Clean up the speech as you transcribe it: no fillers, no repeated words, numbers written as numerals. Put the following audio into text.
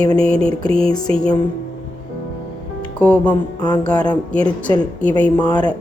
தேவனே, நீர் கிரியை செய்யும். கோபம், ஆங்காரம், எரிச்சல் இவை மாற.